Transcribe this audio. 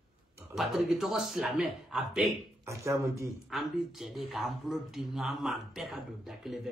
Patiriki tɔgɔ silamɛ, a bɛ yen. A caman tɛ yen. An bɛ jɛ de k'an bolo di ɲɔgɔn ma, bɛɛ ka don da kelen fɛ.